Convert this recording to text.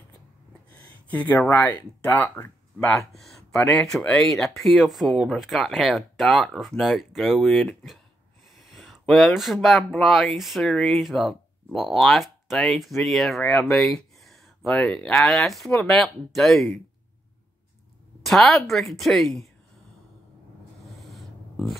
He's gonna write doctor my financial aid appeal form. It's got to have a doctor's note go in it. Well, this is my blogging series, my life things video around me. Like, that's what I'm out to do. Tired drinking tea.